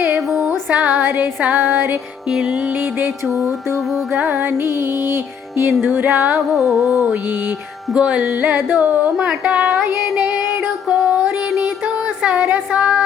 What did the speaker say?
సారె సారె ఇల్లిదే చూతువుగాని ఇందురావోయి గొల్లదోమటాయ నేడు కోరినితో సరసా.